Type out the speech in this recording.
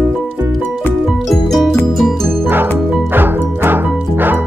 (no speech)